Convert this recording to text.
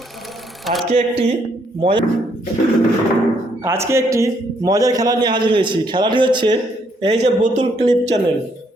আজকে একটি মজার খেলা নিয়ে হাজির হয়েছি। খেলাটি হচ্ছে এই যে বোতল ক্লিপ চ্যানেল।